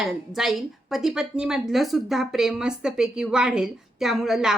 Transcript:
जाईल. पती पत्नीमधलं सुद्धा प्रेम मस्तपैकी वाढेल, त्यामुळं लाभ.